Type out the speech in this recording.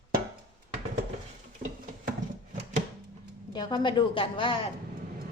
เดี๋ยวค่อยมาดูกันว่า